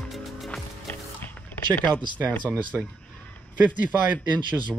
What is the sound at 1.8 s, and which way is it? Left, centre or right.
Speech, left.